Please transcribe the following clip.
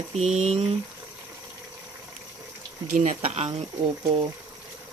Ating ginataang upo.